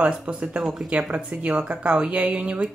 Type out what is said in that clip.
После того, как я процедила какао, я ее не выкидываю.